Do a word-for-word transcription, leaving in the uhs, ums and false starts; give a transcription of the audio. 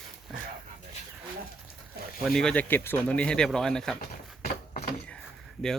วันนี้ก็จะเก็บส่วนตรงนี้ให้เรียบร้อยนะครับ เดี๋ยว